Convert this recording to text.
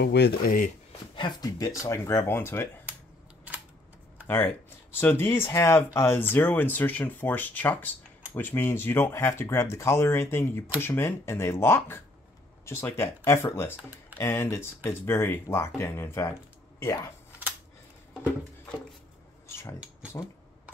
With a hefty bit so I can grab onto it. All right, so these have zero insertion force chucks, which means you don't have to grab the collar or anything. You push them in and they lock, just like that, effortless. And it's very locked in, in fact. Yeah. Let's try this one.